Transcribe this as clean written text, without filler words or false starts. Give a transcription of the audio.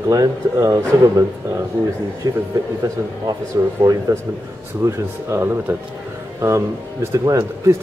Glenn Silverman, who is the Chief Investment Officer for Investment Solutions Limited. Mr. Glenn, please